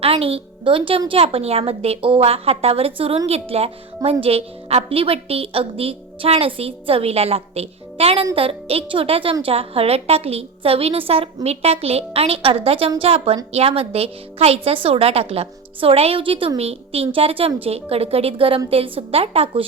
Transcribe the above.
आणि 2 चमचे आपण यामध्ये ओवा हातावर चुरून घेतल्या, म्हणजे आपली बट्टी अगदी छान अशी चवीला लागते. त्यानंतर 1 छोटा चमचा हळद टाकली, चवीनुसार मीठ टाकले आणि अर्धा चमचा आपण यामध्ये खायचा सोडा टाकला. सोडाऐवजी तुम्ही 3-4 चमचे कडकडीत गरम तेलसुद्धा टाकू.